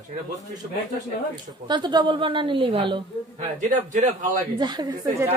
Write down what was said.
এটা 3250, 3150। তাহলে তো ডবল বার্নার নিলেই ভালো। হ্যাঁ, যেটা যেটা ভালো লাগে। যার কাছে যেটা।